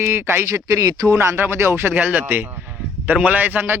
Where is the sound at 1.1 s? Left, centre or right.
Right.